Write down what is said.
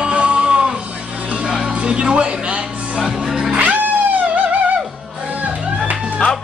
Take it away, Max.